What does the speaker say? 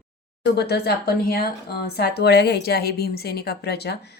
सोबतच आपण ह्या 7 वळ्या घ्यायच्या आहे भीमसेनी कापराच्या.